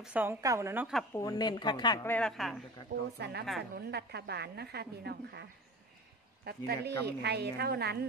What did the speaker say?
29 นะเนาะค่ะ ปู่เน้นคักๆ เลยล่ะค่ะ ปู่สนับสนุนรัฐบาลนะคะ พี่น้องค่ะ ลอตเตอรี่ไทยเท่านั้น